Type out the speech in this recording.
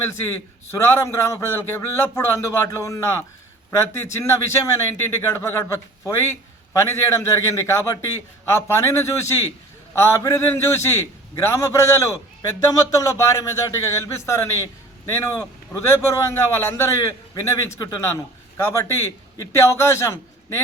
MLC Suraram గ్రామ ప్రజలకు ఎల్లప్పుడూ అందుబాటులో ఉన్న ప్రతి చిన్న విషయమైన ఇంటింటి గడప గడప పోయి పని చేయడం జరిగింది. కాబట్టి ఆ పనిని చూసి, ఆ అభివృద్ధిని చూసి గ్రామ ప్రజలు పెద్ద మొత్తంలో భారీ మెజార్టీగా గెలిపిస్తారని నేను హృదయపూర్వకంగా వాళ్ళందరూ విన్నవించుకుంటున్నాను. కాబట్టి ఇట్టి అవకాశం.